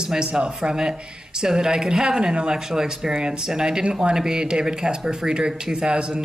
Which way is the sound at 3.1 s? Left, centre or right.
Right.